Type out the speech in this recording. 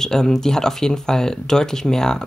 Die hat auf jeden Fall deutlich mehr